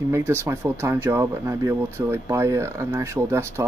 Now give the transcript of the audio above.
Make this my full-time job, and I'd be able to like buy an actual desktop.